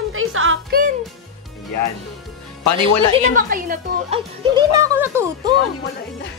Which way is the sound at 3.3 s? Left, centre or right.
Right.